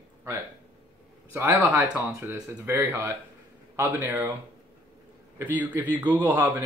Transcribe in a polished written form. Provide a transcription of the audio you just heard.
All right. So I have a high tolerance for this. It's very hot. Habanero. If you Google habanero,